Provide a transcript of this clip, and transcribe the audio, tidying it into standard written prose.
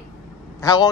How long